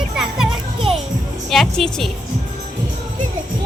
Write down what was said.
ಯಾಕೆ ಚೀಚಿ?